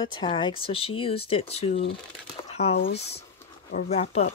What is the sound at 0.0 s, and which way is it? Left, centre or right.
Speech, centre.